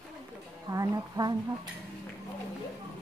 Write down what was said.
Hanap, hanap.